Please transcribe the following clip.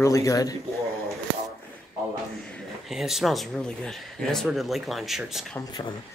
Really good. Yeah, it smells really good. And that's where the Lakeline shirts come from.